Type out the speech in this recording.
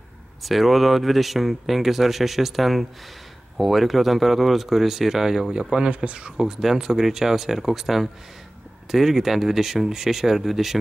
Jisai rodo 25 ar 6 ten, o variklio temperatūros, kuris yra jau japoniškas, kažkoks Denso greičiausiai ar koks ten, tai irgi ten 26 ar 20.